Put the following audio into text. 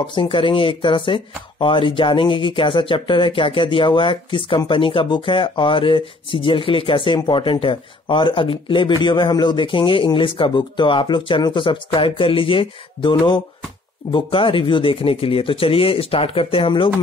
Unboxing करेंगे एक तरह से और जानेंगे कि कैसा चैप्टर है, क्या क्या दिया हुआ है, किस कंपनी का बुक है और सीजीएल के लिए कैसे इंपॉर्टेंट है। और अगले वीडियो में हम लोग देखेंगे इंग्लिश का बुक। तो आप लोग चैनल को सब्सक्राइब कर लीजिए दोनों बुक का रिव्यू देखने के लिए। तो चलिए स्टार्ट करते हैं हम लोग।